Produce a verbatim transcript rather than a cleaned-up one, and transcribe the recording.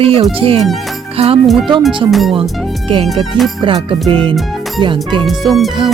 รี้ยวเช่น ขาหมูต้มชมวง แกงกะทิปลากระเบน อย่างแกงส้มเท่า